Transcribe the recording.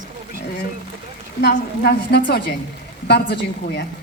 Na co dzień. Bardzo dziękuję.